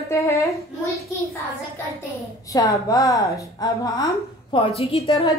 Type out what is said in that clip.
करते हैं? मुल्क की हिफाजत करते हैं। शाबाश। अब हम फौजी की तरह।